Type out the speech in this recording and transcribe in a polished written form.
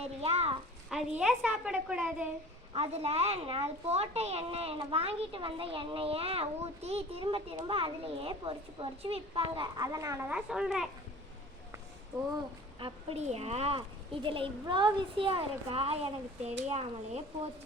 சரியா? அது ஏன் சாப்பிடக்கூடாது? அதில் நான் போட்ட எண்ணெய், என்னை வாங்கிட்டு வந்த எண்ணெயை ஊற்றி திரும்ப திரும்ப அதுலேயே பொரிச்சு பொரிச்சு விற்பாங்க. அதனால தான் சொல்கிறேன். ஓ அப்படியா? இதில் இவ்வளோ விஷயம் இருக்கா? எனக்கு தெரியாமலே போச்சு.